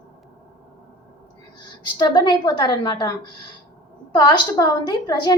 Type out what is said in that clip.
Stubborn అయిపోతారనమాట. Past బాగుంది, present.